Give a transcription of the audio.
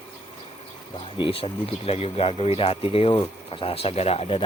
Bali, isang dilig lang yung gagawin natin ngayon. Kasasaganaan na.